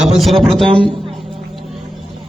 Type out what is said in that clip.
आपण सर्वप्रथम.